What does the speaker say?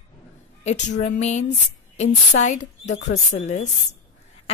It remains inside the chrysalis.